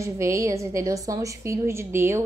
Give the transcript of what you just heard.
Veias, entendeu? Somos filhos de Deus.